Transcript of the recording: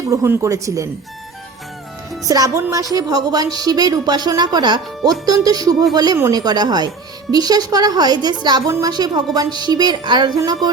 গ্রহণ করেছিলেন। শ্রাবণ মাসে ভগবান শিবের উপাসনা করা অত্যন্ত শুভ বলে মনে করা হয়। বিশ্বাস করা হয় যে শ্রাবণ মাসে ভগবান শিবের আরাধনা।